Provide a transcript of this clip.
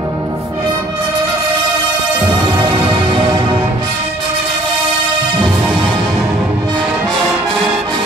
(no speech)